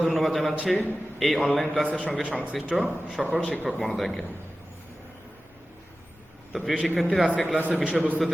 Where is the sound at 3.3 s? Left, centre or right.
Centre.